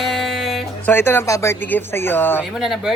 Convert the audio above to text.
So ito lang pa birthday gift sa iyo. Ay mo na.